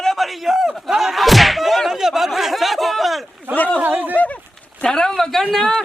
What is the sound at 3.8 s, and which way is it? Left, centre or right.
Speech, right.